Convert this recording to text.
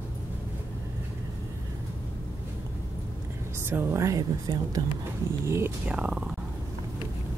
So I haven't found them yet, y'all.